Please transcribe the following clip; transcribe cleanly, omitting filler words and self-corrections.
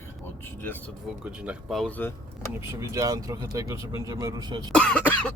Po 32 godzinach pauzy. Nie przewidziałem trochę tego, że będziemy ruszać.